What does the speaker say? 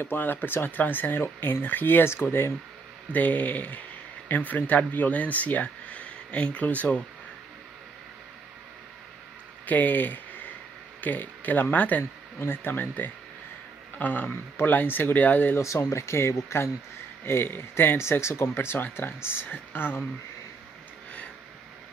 Pone a las personas transgénero en riesgo de enfrentar violencia e incluso que la maten, honestamente, por la inseguridad de los hombres que buscan tener sexo con personas trans.